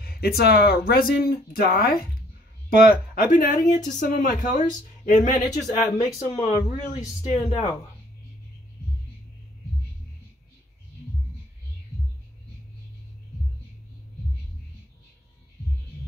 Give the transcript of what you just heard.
It's a resin dye, but I've been adding it to some of my colors, and man, it just makes them really stand out.